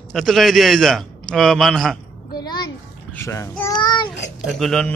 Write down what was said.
ایتا ݱائے دی ایزا؟ او مانہا۔ گلون۔ ݰا۔ گلون۔